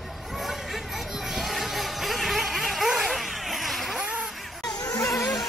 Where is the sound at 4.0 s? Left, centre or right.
Right.